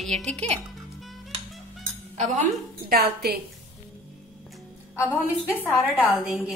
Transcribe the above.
ये ठीक है। अब हम इसमें सारा डाल देंगे।